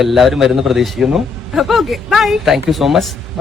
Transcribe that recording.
എല്ലാവരും വരുന്നു പ്രതീക്ഷിക്കുന്നു. അപ്പൊ okay, bye. Thank you so much.